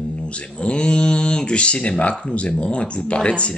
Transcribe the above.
Nous aimons, du cinéma que nous aimons et de vous parler de cinéma.